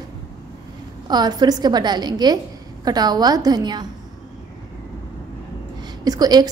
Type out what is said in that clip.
और फिर उसके बाद डालेंगे कटा हुआ धनिया। इसको एक